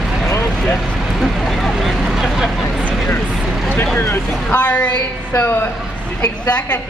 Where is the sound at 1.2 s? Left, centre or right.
Centre.